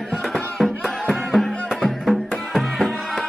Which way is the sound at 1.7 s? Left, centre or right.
Centre.